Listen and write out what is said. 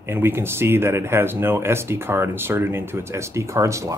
And we can see that it has no SD card inserted into its SD card slot.